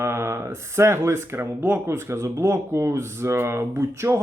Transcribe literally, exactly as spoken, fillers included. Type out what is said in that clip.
З цегли, з керамоблоку, з газоблоку, з будь-чого.